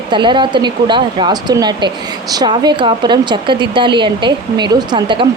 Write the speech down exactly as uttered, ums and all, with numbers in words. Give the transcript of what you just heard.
తలరాతని కూడా రాస్తున్నట్టే. శ్రావ్య కాపురం చక్కదిద్దాలి అంటే మీరు సంతకం.